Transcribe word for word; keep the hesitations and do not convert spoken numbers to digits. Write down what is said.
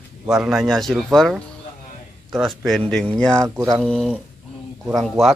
Warnanya silver, cross bendingnya kurang kurang kuat.